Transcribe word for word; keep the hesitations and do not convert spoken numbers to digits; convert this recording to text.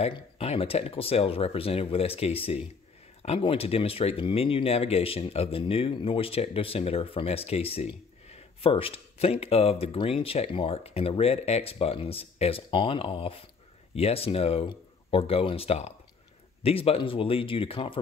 I am a technical sales representative with S K C. I'm going to demonstrate the menu navigation of the new NoiseCheck dosimeter from S K C. First, think of the green check mark and the red X buttons as on, off, yes, no, or go and stop. These buttons will lead you to confirmation.